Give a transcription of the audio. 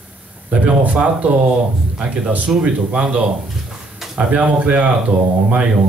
L'abbiamo fatto anche da subito, quando abbiamo creato ormai.